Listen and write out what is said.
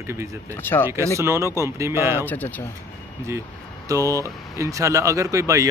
के वीज़े पे। अच्छा, ठीक है, सुनोनो कंपनी में आया हूँ। अच्छा। जी, तो इंशाल्लाह अगर कोई भाई।